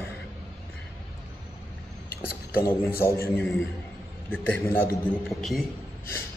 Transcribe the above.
Escutando alguns áudios em um determinado grupo aqui.